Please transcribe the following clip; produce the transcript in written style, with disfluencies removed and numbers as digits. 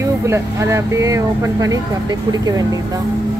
டியூப்பில் அதை அப்படியே ஓப்பன் பண்ணி அப்படியே குடிக்க வேண்டியது தான்.